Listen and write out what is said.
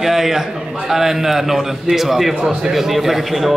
Yeah. And then Norden as well. Of course, the obligatory Norden.